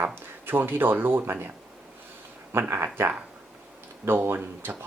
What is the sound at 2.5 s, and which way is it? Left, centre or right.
Speech, right.